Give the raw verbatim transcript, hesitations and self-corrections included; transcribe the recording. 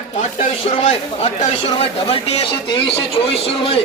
अठ्ठावीसशे रुपये, अठ्ठावीसशे रुपये, double T तेवीसशे, चोवीसशे रुपये.